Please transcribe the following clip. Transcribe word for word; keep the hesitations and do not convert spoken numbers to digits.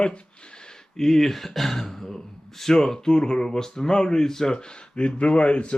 І все, тургор восстанавливається, відбивається.